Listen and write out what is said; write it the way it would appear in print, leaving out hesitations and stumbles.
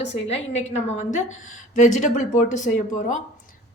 செய்யல. இன்றைக்கி நம்ம வந்து வெஜிடபிள் போட்டு செய்ய போகிறோம்.